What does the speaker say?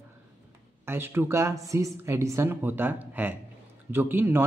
H2 का cis addition होता है, जो कि नॉन।